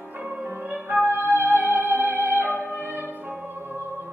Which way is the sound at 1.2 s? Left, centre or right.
Right.